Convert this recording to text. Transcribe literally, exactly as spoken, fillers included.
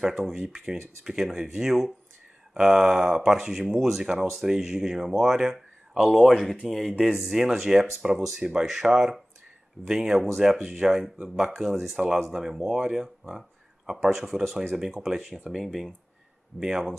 Cartão V I P que eu expliquei no review, a parte de música, né, os três gigas de memória, a loja que tem aí dezenas de apps para você baixar, vem alguns apps já bacanas instalados na memória, né? A parte de configurações é bem completinha também, bem, bem avançada.